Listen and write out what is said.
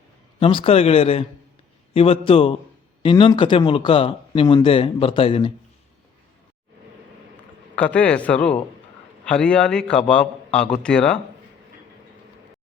ನಮಸ್ಕಾರ ಗೆಳೆಯರೇ, ಇವತ್ತು ಇನ್ನೊಂದು ಕತೆ ಮೂಲಕ ನಿಮ್ಮ ಮುಂದೆ ಬರ್ತಾ ಇದ್ದೀನಿ. ಕತೆ ಹೆಸರು ಹರಿಯಾಲಿ ಕಬಾಬ್ ಆಗುತ್ತೀರಾ?